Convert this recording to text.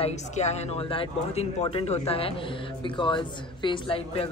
Lights क्या है and all that बहुत ही इंपॉर्टेंट होता है, because face light पे।